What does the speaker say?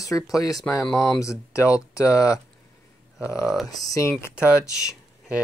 Just replaced my mom's Delta Sync Touch.